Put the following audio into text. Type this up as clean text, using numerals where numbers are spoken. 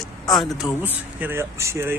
Aynı tavuğumuz yine yapmış yere.